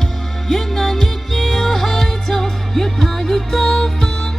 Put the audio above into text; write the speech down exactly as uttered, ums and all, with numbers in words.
越難越要去做，越爬越高。